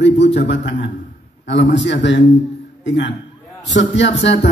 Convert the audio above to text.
Ribu jabat tangan. Kalau masih ada yang ingat. Setiap saya